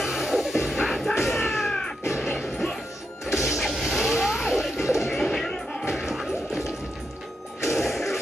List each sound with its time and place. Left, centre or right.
0.0 s music: centre
1.2 s a sound: centre
2.2 s smash: centre
3.3 s music: centre
5.5 s music: centre
5.9 s music: centre
7.6 s music: centre